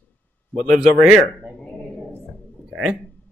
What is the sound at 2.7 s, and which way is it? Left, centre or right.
Speech, right.